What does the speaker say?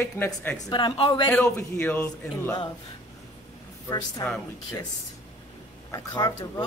Take next exit. But I'm already head over heels in love. First time we kissed, I carved a